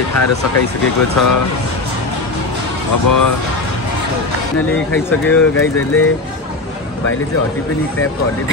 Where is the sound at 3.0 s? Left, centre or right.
Left.